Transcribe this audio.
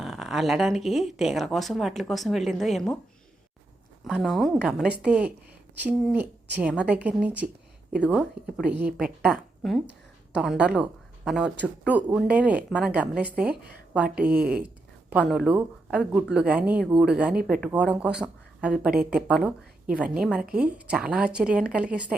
అల్లడానికి తీగల కోసం వాటి కోసం వెళ్ళిందో ఏమో. మనం గమనిస్తే చిన్ని చీమ దగ్గర నుంచి ఇదిగో ఇప్పుడు ఈ పెట్ట, తొండలు మనం చుట్టూ ఉండేవే. మనం గమనిస్తే వాటి పనులు, అవి గుడ్లు కానీ గూడు కానీ పెట్టుకోవడం కోసం అవి పడే తిప్పలు, ఇవన్నీ మనకి చాలా ఆశ్చర్యాన్ని కలిగిస్తాయి.